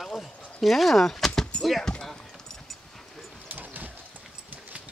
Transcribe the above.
Yeah. Look out.